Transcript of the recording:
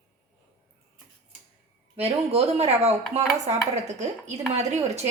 வெறும் கோதுமை ரவா உப்புமாவாக சாப்பிட்றதுக்கு இது மாதிரி ஒரு